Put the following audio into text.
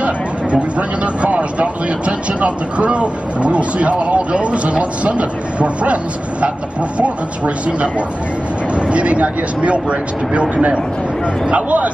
Will be bringing their cars down to the attention of the crew, and we will see how it all goes, and let's send it to our friends at the Performance Racing Network. Giving, I guess, meal breaks to Bill Cannell. I was.